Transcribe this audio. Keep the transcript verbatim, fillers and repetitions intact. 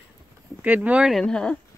Good morning, huh?